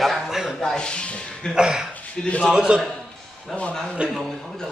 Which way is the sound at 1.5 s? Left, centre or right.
Centre.